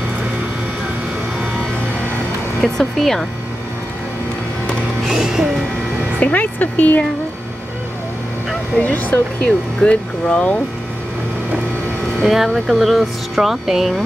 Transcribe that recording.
Get Sophia. Say hi, Sophia. They're just so cute. Good Grow. They have like a little straw thing.